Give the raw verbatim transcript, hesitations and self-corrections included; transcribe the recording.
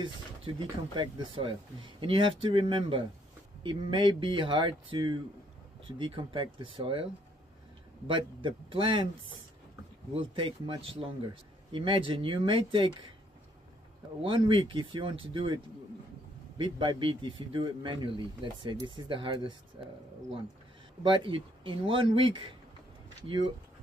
Is to decompact the soil. And you have to remember, it may be hard to to decompact the soil, but the plants will take much longer. Imagine you may take one week if you want to do it bit by bit, if you do it manually, let's say this is the hardest uh, one. But you, in one week you.